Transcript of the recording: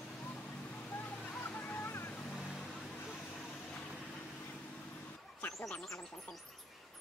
จากรูปแบบในอารมณ์สวนเซน